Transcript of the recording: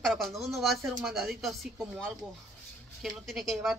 Para cuando uno va a hacer un mandadito así como algo que no tiene que llevar.